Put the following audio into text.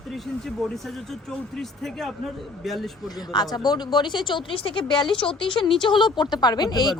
30 ইঞ্চি body size হচ্ছে 34 থেকে আপনার 42 পর্যন্ত। আচ্ছা, বডি সাইজ 34 থেকে 42, 34-এর নিচে হলেও পড়তে পারবেন এই।